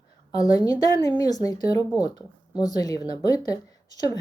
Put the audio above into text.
Але ніде не міг знайти роботу, мозолів набити, щоб.